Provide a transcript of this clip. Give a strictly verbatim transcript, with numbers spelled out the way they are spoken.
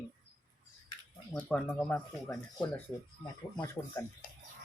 เมื่อก่อนมันก็มาคู่กัน คนละสูตรมาทุมาชนกัน